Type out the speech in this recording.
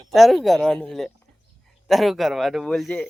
તારું કરવાનું લે, તારું કરવાનું બોલજે.